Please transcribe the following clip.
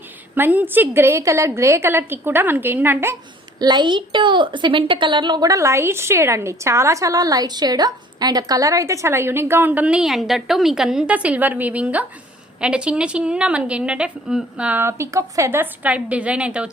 మంచి grey colour. Grey కలర్కి కూడా మనకి ఏంటంటే లైట్ సిమెంట్ కలర్లో కూడా లైట్ షేడ్ అండి. చాలా చాలా light shade. And colour అయితే చాలా యూనిక్గా ఉంటుంది. అండ్ that మీకు అంతా silver weaving and చిన్న చిన్న మనకి ఏంటంటే peacock feathers type design అయితే.